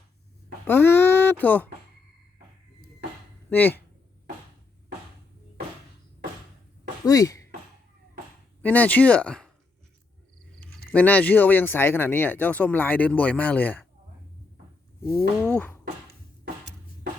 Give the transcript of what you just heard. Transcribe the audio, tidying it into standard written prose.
ป๊าดโถ นี่ อุ้ย ไม่น่าเชื่อ ไม่น่าเชื่อว่ายังใสขนาดนี้อ่ะ เจ้าส้มลายเดินบ่อยมากเลยอ่ะ โอ้